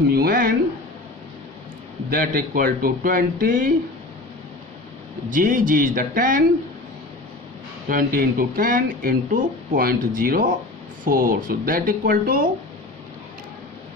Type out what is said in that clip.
Mu n that equal to 20, G is the 10, 20 into 10 into 0.04, so that equal to